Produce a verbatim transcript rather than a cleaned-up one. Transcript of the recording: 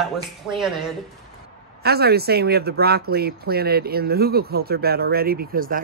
That was planted. As I was saying, we have the broccoli planted in the hugelkultur bed already because that